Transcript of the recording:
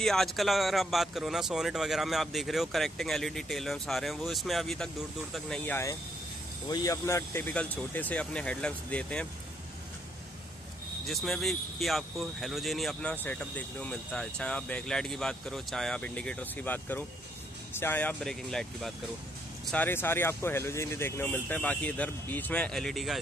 आजकल अगर आप बात करो ना सोनेट वगैरह में आप देख रहे हो connecting LED tail lamps आ रहे हैं, वो इसमें अभी तक दूर दूर तक नहीं आए हैं। वही अपना टिपिकल छोटे से अपने हेडलैम्प्स देते हैं, जिसमें भी कि आपको हेलोजन ही अपना सेटअप देखने को मिलता है। चाहे आप बैकलाइट की बात करो, चाहे आप इंडिकेटर्स की बात करो, चाहे आप ब्रेकिंग लाइट की बात करो, सारे सारे आपको हेलोजन ही देखने को मिलते हैं। बाकी इधर बीच में एलईडी का।